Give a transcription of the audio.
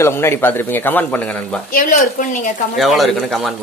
முன்னாடி பார்த்துருப்பீங்க. கமெண்ட் பண்ணுங்க நண்பா, எவ்வளோ இருக்கும்னு நீங்க கமெண்ட் எவ்வளோ இருக்குன்னு கமெண்ட்.